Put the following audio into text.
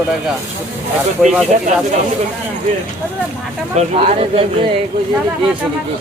টাকা। আর কই মাছের কেজি 800। আরে।